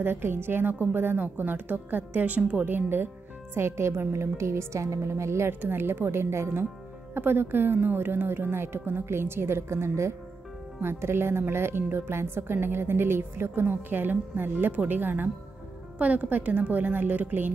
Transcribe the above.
അത് ക്ലീൻ ചെയ്യാൻ നോക്കുമ്പോൾ അതാ നോക്കുന്നിടത്തൊക്കെ അത്യാവശ്യം പൊടിയുണ്ട്. സൈഡ് ടേബിളിലും TV സ്റ്റാൻഡിലും എല്ലായിടത്തും നല്ല പൊടി ഉണ്ടായിരുന്നു. അപ്പോൾ അതൊക്കെ ഒന്ന് ഓരോന്നോരോന്നായിട്ടൊക്കെ ഒന്ന് ക്ലീൻ ചെയ്തെടുക്കുന്നുണ്ട്. മാത്രമല്ല നമ്മൾ ഇൻഡോർ പ്ലാന്റ്സ് ഒക്കെ ഉണ്ടെങ്കിൽ അതിന്റെ ലീഫിലൊക്കെ നോക്കിയാലും നല്ല പൊടി കാണാം. അപ്പോൾ അതൊക്കെ പറ്റുന്ന പോലെ നല്ലൊരു ക്ലീൻ.